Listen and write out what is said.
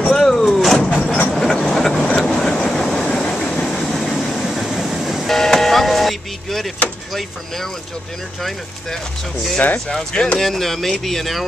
Whoa! Probably be good if you play from now until dinner time, if that's okay. Okay. Sounds good. And then maybe an hour.